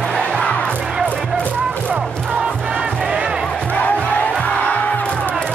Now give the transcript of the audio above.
用你的双手。